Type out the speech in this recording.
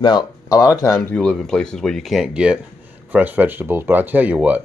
Now, a lot of times you live in places where you can't get fresh vegetables, but I tell you what,